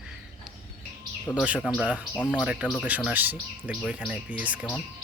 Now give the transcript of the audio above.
তো দর্শক, আমরা অন্য আরেকটা লোকেশন আসছি, দেখবো এখানে পিএইচ কেমন।